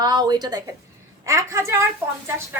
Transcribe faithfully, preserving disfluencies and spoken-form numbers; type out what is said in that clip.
এটা দেখেন, এক হাজার পঞ্চাশ।